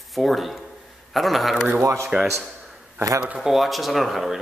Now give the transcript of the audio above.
40. I don't know how to read a watch, guys. I have a couple watches. I don't know how to read a